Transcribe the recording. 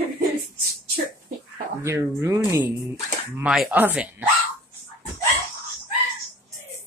It's dripping off. You're ruining my oven.